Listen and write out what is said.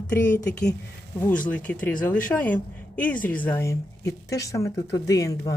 Три такі вузлики, три залишаємо і зрізаємо. І те ж саме тут 1, 2.